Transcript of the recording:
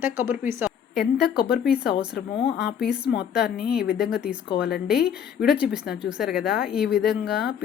ఎంత కొబ్బరి పీస్ అవసరమో ఆ పీస్ మొత్తాన్ని ఈ విధంగా తీసుకోవాలండి. వీడియో చూపిస్తున్నాను చూసారు కదా, ఈ విధంగా.